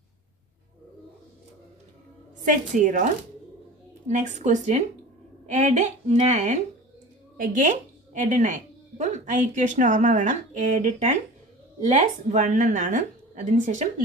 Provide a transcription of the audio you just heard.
Set 0. Next question, add 9, again add 9. അപ്പം ആ equation ഓർമ്മ വേണം. ആഡ് 10 ലെസ് 1 എന്നാണ്. അതിനുശേഷം.